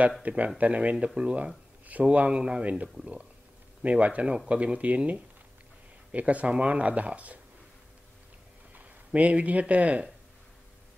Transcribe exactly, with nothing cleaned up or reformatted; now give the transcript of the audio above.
තැන වෙන්න පුළුවන්, සෝවාන් වුණා වෙන්න පුළුවන්. මේ වචන ඔක්කොගෙම තියෙන්නේ එක සමාන අදහස්. මේ විදිහට.